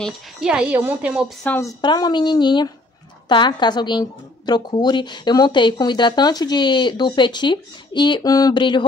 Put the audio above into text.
E aí, eu montei uma opção pra uma menininha, tá? Caso alguém procure. Eu montei com hidratante do Petit e um brilho.